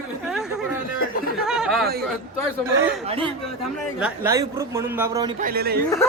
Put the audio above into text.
हा, तोय समोर. आणि लाईव्ह प्रूफ म्हणून बाबरावनी पाहिलेलं आहे.